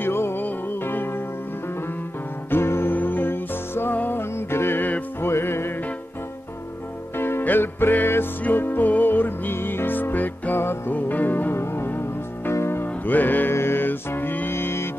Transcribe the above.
Tu sangre fue el precio por mis pecados. Tu espíritu.